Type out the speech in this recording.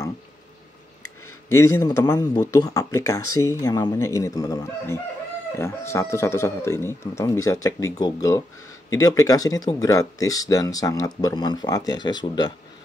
Jadi di sini teman-teman butuh aplikasi yang namanya ini teman-teman. Nih ya, 1111 ini teman-teman bisa cek di Google. Jadi aplikasi ini tuh gratis dan sangat bermanfaat ya. Saya sudah